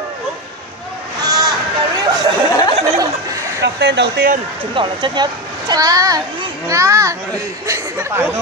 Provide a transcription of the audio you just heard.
Đọc tên đầu tiên chứng tỏ là chất nhất. À.